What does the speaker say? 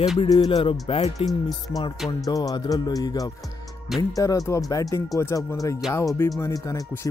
AB de Villiers batting miss ಮಾಡಿಕೊಂಡು, ಅದರಲ್ಲೂ ಈಗ ಮೆಂಟರ್ ಅಥವಾ ಬ್ಯಾಟಿಂಗ್ ಕೋಚಾಗಿ ಬಂದರೆ ಯಾವ ಅಭಿಮಾನಿ ತಾನೇ ಖುಷಿ.